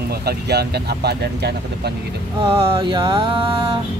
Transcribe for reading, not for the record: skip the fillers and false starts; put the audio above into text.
Bakal dijalankan apa ada rencana ke depan gitu? Ya.